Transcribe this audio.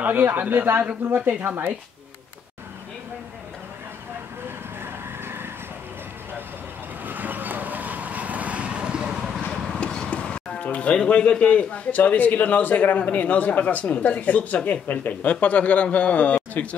अघि हामीले जहाँ रोक्नुभयो त्यही ठाउँमा है। होइन, कोही कोही त्यही 24 किलो 900 ग्राम पनि 950 नै हुन्छ, सुक्छ के कहिले कहिले। है 50 ग्रामसम्म ठिक छ।